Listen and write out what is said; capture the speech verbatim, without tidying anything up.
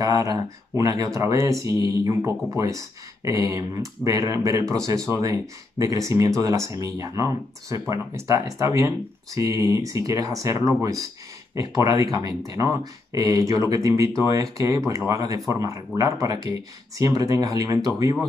Una que otra vez y, y un poco pues eh, ver, ver el proceso de, de crecimiento de las semillas, ¿no? Entonces, bueno, está, está bien si, si quieres hacerlo pues esporádicamente, ¿no? Eh, yo lo que te invito es que pues lo hagas de forma regular para que siempre tengas alimentos vivos.